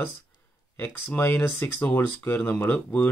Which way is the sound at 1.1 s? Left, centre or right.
Left.